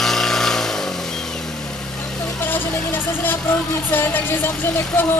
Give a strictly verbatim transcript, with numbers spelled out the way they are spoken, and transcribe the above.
Tak to vypadá, že není nasazená proudnice, takže zavřeme kohout.